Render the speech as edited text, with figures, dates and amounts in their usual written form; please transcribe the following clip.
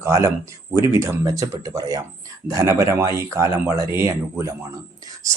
കാലം ഒരുവിധം മെച്ചപ്പെട്ട് പറയാം. ധനപരമായി കാലം വളരെ അനുകൂലമാണ്.